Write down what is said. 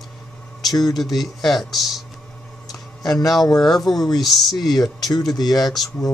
2 to the x. And now wherever we see a 2 to the x, we'll